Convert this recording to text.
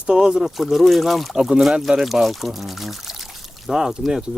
Озеро подарує нам абонемент на рибалку. Ага. Да, то ні, тут.